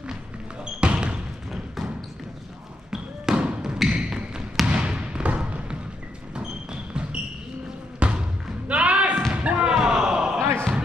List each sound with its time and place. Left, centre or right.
0.7 s basketball bounce: right
2.9 s basketball bounce: centre
6.3 s a sound: right
8.0 s basketball bounce: right
8.6 s thump: right
9.8 s a sound: centre